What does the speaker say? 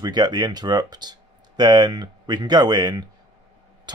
We get the interrupt, then we can go in,